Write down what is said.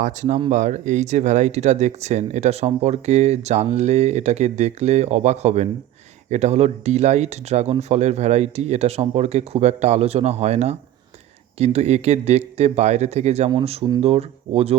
5 number, এই যে ভ্যারাইটিটা দেখছেন, এটা সম্পর্কে জানলে, এটাকে দেখলে অবাক হবেন। এটা হলো ডিলাইট ড্রাগন ফলের ভ্যারাইটি। এটা সম্পর্কে খুব একটা আলোচনা হয় না, কিন্তু একে দেখতে বাইরে থেকে যেমন সুন্দর, ওজন।